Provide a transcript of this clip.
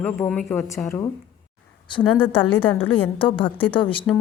భూమికి వచ్చారు. సునంద తల్లిదండ్రులు ఎంతో భక్తితో విష్ణు.